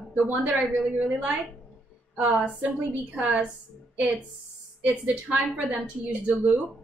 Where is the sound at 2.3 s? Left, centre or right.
Right.